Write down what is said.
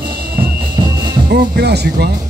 Un clásico, ¿eh?